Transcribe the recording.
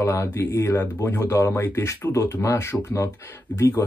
Családi élet bonyodalmait, és tudott másoknak vigaszt.